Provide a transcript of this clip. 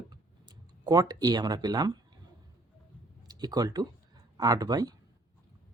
কট এ আমরা পেলাম equal to 8 by.